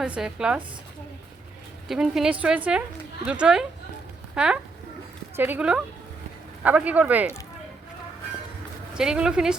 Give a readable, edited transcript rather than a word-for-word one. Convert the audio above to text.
হয়েছে class? Tiffin finished হয়েছে দুটোই? হ্যাঁ, চেরিগুলো আবার কি করবে? চেরিগুলো ফিনিশ।